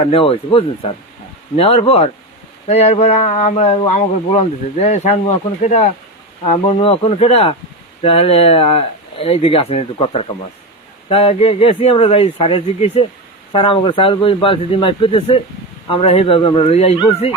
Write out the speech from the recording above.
নেওয়া হয়েছে, বুঝলেন স্যার। নেওয়ার পর তাই এরপর আমাকে বলান দিছে যে শানু এখন কেটা, মনু এখন কেটা, তাহলে এইদিকে আসেন একটু কথার কাম আছে। তাই গেছি আমরা, যাই স্যারের জিজ্ঞেসে, স্যার আমাকে চাউল বই বালতি দিয়ে মাইপ পেতেছে, আমরা সেইভাবে আমরা লইয়াই পড়ছি।